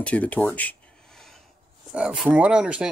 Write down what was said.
To the torch. From what I understand,